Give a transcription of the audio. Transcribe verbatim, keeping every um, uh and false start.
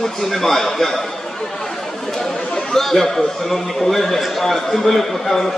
Немає. Дякую. Дякую, шановні колеги. Цимбалюк Михайло.